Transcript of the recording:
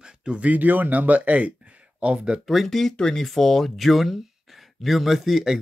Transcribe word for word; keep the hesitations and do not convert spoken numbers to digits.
to video number eight of the twenty twenty-four June Numeracy.